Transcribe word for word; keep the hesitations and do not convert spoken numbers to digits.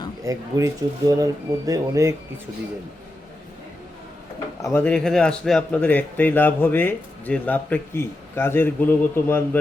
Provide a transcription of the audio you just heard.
এক ভরি চোদ্দো আনার মধ্যে অনেক কিছু ডিজাইন। আমাদের এখানে আসলে আপনাদের একটাই লাভ হবে, যে লাভটা কি, কাজের গুণগত মান।